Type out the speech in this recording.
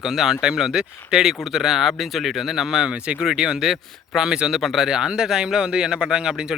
வந்து ஆன் டைமில் வந்து தேடி கொடுத்துட்றேன் அப்படின்னு சொல்லிட்டு வந்து நம்ம செக்யூரிட்டி வந்து ப்ராமிஸ் வந்து பண்ணுறாரு. அந்த டைமில் வந்து என்ன பண்ணுறாங்க அப்படின்னு சொல்லி.